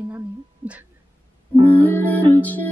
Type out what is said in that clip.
하네요.